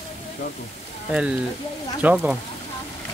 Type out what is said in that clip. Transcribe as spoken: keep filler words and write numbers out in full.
Choco. El Choco.